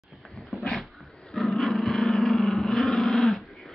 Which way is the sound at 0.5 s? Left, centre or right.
Centre.